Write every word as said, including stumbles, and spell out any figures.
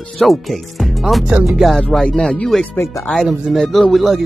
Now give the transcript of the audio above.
Showcase. I'm telling you guys right now, you expect the items in that little luggage.